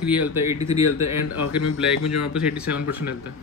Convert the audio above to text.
Health है, 83 health है and आखिर में ब्लैक में जो हमारे पास 87% हेल्थ है।